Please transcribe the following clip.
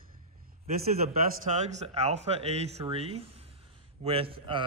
This is a Bestugs Alpha A3 with